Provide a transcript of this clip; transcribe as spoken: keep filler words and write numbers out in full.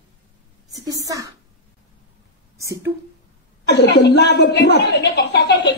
C'était ça. C'est tout. Je te lave propre.